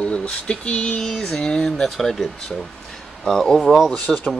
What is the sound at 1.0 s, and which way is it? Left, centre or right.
Speech, centre.